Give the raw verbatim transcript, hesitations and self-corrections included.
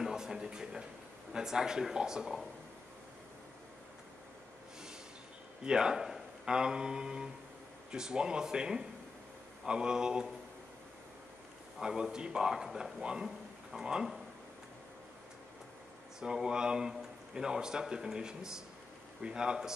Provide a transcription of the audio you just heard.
Authenticated. That's actually possible. Yeah. Um, just one more thing. I will I will debug that one. Come on. So um, in our step definitions, we have a